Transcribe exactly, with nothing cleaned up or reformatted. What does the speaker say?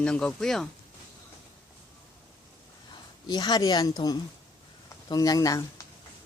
있는 거고요. 이 화려한 동, 동양랑.